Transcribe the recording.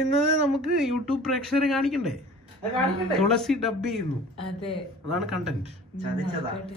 നമുക്ക് യൂട്യൂബ് പ്രേക്ഷകരെ കാണിക്കണ്ടേ? തുളസി ഡബ് ചെയ്യുന്നു. അതെ, അതാണ് കണ്ടന്റ്. ചതിച്ചതാ.